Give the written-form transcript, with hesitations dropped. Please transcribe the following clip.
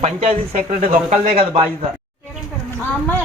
Panchayat secretary ఒక్కరిదే కదా బాధ్యత. ఆ అమ్మాయి.